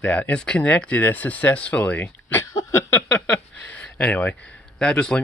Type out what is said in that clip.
That is connected successfully. Anyway, that just